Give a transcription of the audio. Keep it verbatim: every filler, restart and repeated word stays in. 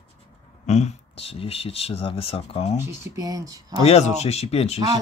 Hmm. trzydzieści trzy za wysoko. trzydzieści pięć. O Jezu, trzydzieści pięć, trzydzieści.